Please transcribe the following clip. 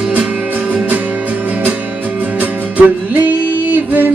Believe in.